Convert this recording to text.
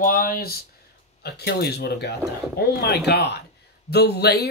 Otherwise, Achilles would have got them. Oh my god. The layer.